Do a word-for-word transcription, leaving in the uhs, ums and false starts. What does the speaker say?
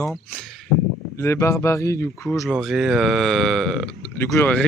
Les barbaries, du coup, je leur ai, euh, du coup, j'aurais.